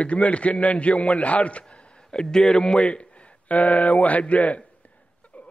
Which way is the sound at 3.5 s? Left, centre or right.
Left.